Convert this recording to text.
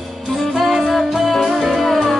Paz.